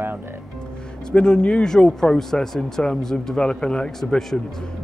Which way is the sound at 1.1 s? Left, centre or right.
Centre.